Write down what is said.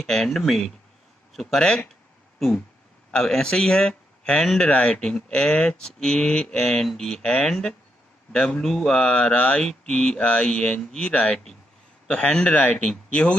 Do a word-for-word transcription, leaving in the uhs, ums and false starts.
Hand made, so correct two. अब ऐसे ही है hand writing, H A N D hand, W R I T I N G writing, तो hand writing ये हो।